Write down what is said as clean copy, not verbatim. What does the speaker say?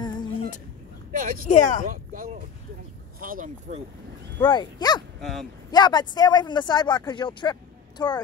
And Yeah, I just don't want to drop. I don't holler them through. Right. Yeah. Yeah, but stay away from the sidewalk because you'll trip tourists.